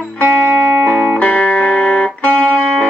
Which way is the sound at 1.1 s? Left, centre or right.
Left.